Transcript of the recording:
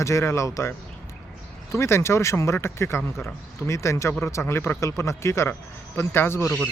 हजेऱ्या लावताय, तुम्ही त्यांच्यावर 100% काम करा, तुम्ही त्यांच्याबरोबर चांगले प्रकल्प नक्की करा, पण त्याचबरोबर.